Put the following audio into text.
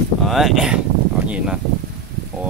Đấy, đó, nhìn này.